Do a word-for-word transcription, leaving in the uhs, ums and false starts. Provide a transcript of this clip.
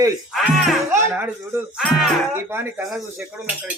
ఆనాడు చూడు, దీపాన్ని కళ్ళ చూసి ఎక్కడున్నా అక్కడ.